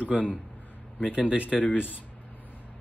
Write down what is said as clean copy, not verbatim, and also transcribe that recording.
Жүргөн мекендештерибиз.